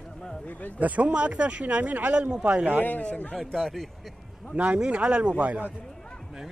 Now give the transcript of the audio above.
بس هم أكثر شيء نايمين على الموبايلات. نايمين على الموبايلات.